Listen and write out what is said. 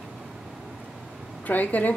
Try करें।